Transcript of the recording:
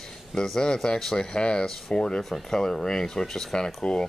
The Zenith actually has 4 different color rings, which is kind of cool.